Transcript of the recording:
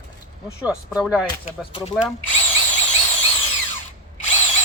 Ну що, справляється без проблем.